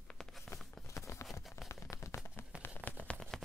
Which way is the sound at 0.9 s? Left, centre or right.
Left.